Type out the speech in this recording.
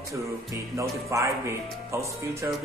To be notified we post future.